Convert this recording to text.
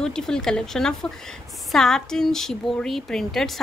Beautiful collection of satin shibori printed.